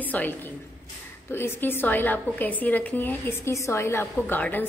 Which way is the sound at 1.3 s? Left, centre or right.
Left.